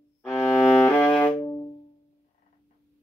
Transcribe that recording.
(no speech)